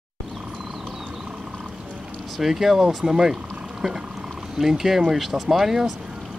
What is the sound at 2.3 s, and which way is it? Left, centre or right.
Speech, centre.